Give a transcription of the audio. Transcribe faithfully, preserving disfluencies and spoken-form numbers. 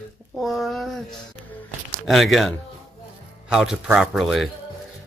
What? And again, how to properly.